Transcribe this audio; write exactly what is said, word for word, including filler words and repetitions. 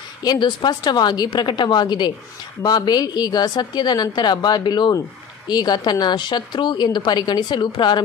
ಎಂದು ಸ್ಪಷ್ಟವಾಗಿ ಪ್ರಕಟವಾಗಿದೆ. ಬಾಬೆಲ್ ಈಗ ಸತ್ಯದ ನಂತರ ಬಾಬಿಲೋನ್ ಈಗ ತನ್ನ ಶತ್ರು ಎಂದು ಪರಿಗಣಿಸಲು ಪ್ರಾರಂಭಿಸಿದೆ.